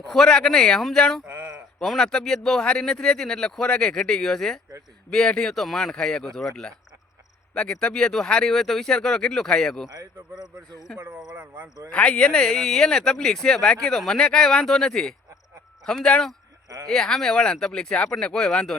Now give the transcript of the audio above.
ખોરાક નહીં, સમજાણું? હમણાં તબિયત બહુ સારી નથી રહેતી ને એટલે ખોરાક ઘટી ગયો છે. બે અઢી તો માંડ ખાઈ શકું છું રોટલા. બાકી તબિયત સારી હોય તો વિચાર કરો કેટલું ખાઈ શકું. હા, એ તો બરોબર છે, ઉપાડવા વાળાને વાંધો. હા, એને તકલીફ છે, બાકી તો મને કાંઈ વાંધો નથી, સમજાણું? એ સામે વાળાને તકલીફ છે, આપણને કોઈ વાંધો.